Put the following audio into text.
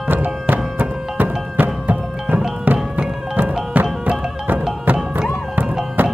(no speech)